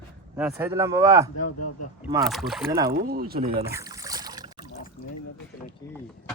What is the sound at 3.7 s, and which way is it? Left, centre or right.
Boat, centre.